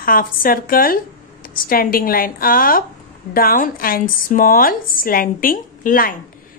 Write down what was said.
Half circle, standing line up, down and small slanting line.